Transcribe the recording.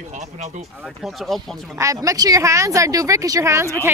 Make sure your hands aren't over it because your hands were kind.